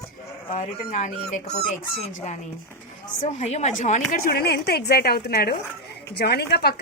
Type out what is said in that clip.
Return కానీ లేకపోతే exchange కానీ. సో అయ్యో, మా జానీ గారు చూడండి ఎంత ఎగ్జైట్ అవుతున్నాడు. జానీగా పక్క.